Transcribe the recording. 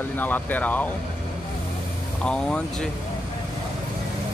Ali na lateral, onde